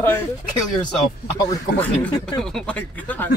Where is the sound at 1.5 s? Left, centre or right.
Centre.